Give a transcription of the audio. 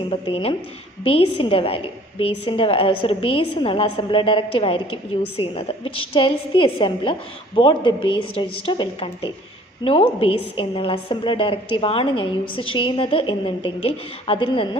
ചെയ്യുമ്പോഴത്തേനും ബേസിന്റെ value, ബേസിന്റെ sorry, base എന്നുള്ള assembler directive ആയിരിക്കും use ചെയ്യുന്നത്, which tells the assembler what the base register will contain. No base എന്നുള്ള assembler ഡയറക്റ്റീവാണ് ഞാൻ use ചെയ്യുന്നത് എന്നുണ്ടെങ്കിൽ അതിൽ നിന്ന്.